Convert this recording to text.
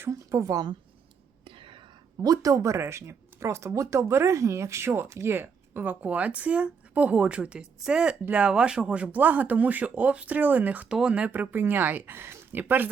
По вам. Будьте обережні. Просто будьте обережні, якщо є евакуація, погоджуйтесь. Це для вашого ж блага, тому що обстріли ніхто не припиняє. І перш